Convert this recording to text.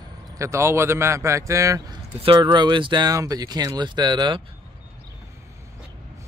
Got the all-weather mat back there. The third row is down, but you can lift that up.